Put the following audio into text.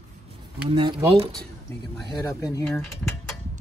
On that bolt, let me get my head up in here.